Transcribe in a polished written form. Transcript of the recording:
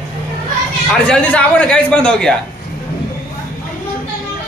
अरे जल्दी से आओ ना, गैस बंद हो गया।